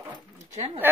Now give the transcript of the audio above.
Generally.